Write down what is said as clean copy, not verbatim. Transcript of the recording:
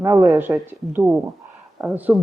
Належать до.